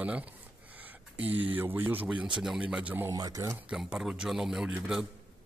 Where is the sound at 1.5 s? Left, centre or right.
Right.